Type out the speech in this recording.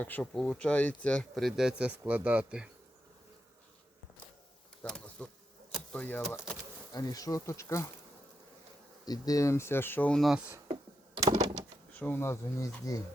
Так що виходить, прийдеться складати. Там у нас тут стояла рішоточка. І дивимося, що у нас в гнізді.